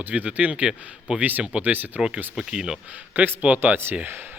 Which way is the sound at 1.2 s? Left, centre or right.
Right.